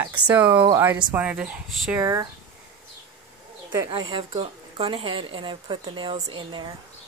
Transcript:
So I just wanted to share that I have gone ahead and I put the nails in there.